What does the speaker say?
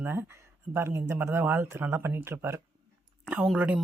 பாருங்கள், இந்த மாதிரி தான் வாழ்த்து நல்லா பண்ணிகிட்ருப்பார். அவங்களுடைய.